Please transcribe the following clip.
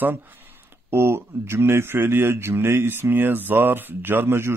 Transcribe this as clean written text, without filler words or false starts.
O cümle-i fiiliye, cümle-i ismiye, zarf, car mecrur.